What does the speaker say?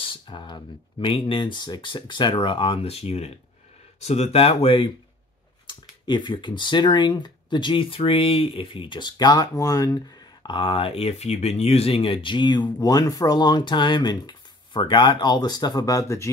maintenance, etc. on this unit. So that way, if you're considering the G3, if you just got one, if you've been using a G1 for a long time and forgot all the stuff about the